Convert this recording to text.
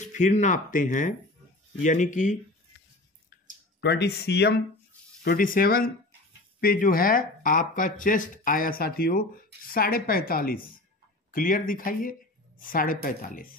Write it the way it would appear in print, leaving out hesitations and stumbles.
फिर नापते हैं, यानी कि 20 cm 27 पे जो है आपका चेस्ट आया साथियों 45.5। क्लियर दिखाइए, 45.5।